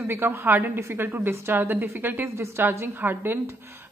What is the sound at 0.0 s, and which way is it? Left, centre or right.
Speech, right.